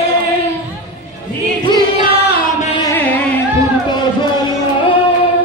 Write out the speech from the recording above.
ही दिया मैं खुद को।